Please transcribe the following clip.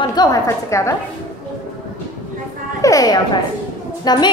One, go. High five together. Yeah, okay. Now me.